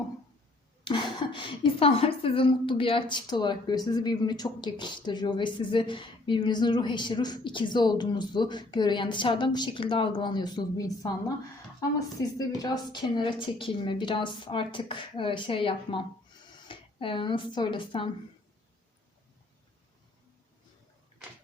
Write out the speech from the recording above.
İnsanlar sizi mutlu birer çift olarak görüyor. Sizi birbirine çok yakıştırıyor ve sizi birbirinizin ruh eşi, ruh ikizi olduğunuzu görüyor. Yani dışarıdan bu şekilde algılanıyorsunuz bu insanla. Ama sizde biraz kenara çekilme, biraz artık şey yapmam. Nasıl söylesem?